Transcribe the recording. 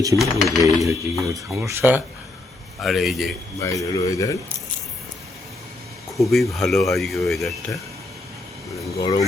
ছিল, কিন্তু এই হচ্ছে গিয়ে সমস্যা। আর এই যে বাইরের ওয়েদার খুবই ভালো আজকে, ওয়েদারটা মানে গরম।